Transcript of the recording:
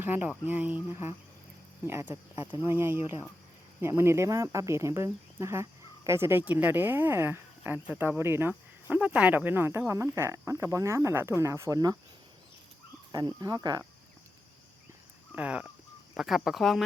คะ ดอกใหญ่นะคะ นี่อาจจะหน่วยใหญ่อยู่แล้ว เนี่ยมื้อนี้เลยมาอัปเดตให้เบิ่งนะคะใกล้จะได้กินแล้วเด้ อันสตรอเบอรี่เนาะมันบ่ตายดอกพี่น้องแต่ว่ามันก็บ่งามนั่นล่ะช่วงหน้าฝนเนาะ อันเฮาก็ ประคับประคองมัน